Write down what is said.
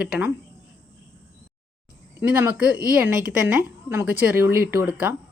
കിട്ടണം. ഇനി നമുക്ക് ഈ എണ്ണയ്ക്ക് തന്നെ നമുക്ക് ചെറിയുള്ളി ഇട്ട് കൊടുക്കാം.